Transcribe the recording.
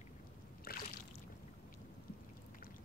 (no speech)